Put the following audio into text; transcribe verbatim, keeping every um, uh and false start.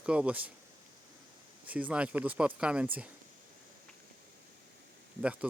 Область. Всі знають водоспад в Кам'янці. Дехто